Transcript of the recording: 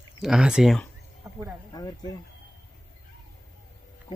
Ah, sí. Apúrale. A ver, ¿qué?